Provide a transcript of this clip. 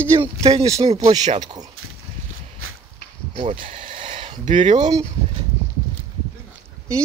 Видим теннисную площадку. Вот. Берем.